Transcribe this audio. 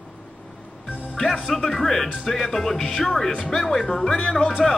Guests of the Grid stay at the luxurious Midway Meridian Hotel.